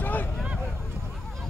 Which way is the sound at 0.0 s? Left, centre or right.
Left.